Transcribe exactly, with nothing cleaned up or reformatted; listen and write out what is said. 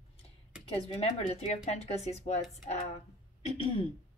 Because remember, the Three of Pentacles is what's uh,